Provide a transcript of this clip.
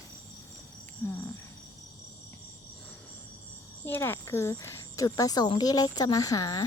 นี่แหละคือจุดประสงค์ที่เล็กจะมาหา